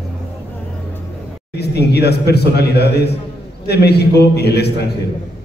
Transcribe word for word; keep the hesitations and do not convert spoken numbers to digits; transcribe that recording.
Distinguidas personalidades de México y el extranjero.